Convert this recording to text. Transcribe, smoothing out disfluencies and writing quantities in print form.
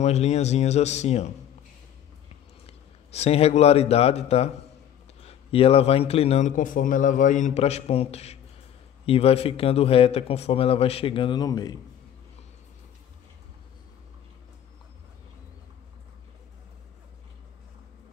Umas linhazinhas assim, ó. Sem regularidade, tá? E ela vai inclinando conforme ela vai indo para as pontas. E vai ficando reta conforme ela vai chegando no meio.